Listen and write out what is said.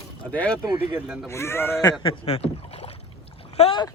അദ്ദേഹത്ത് മുട്ടിക്കല്ല എന്റെ പൊന്നു സാറേ.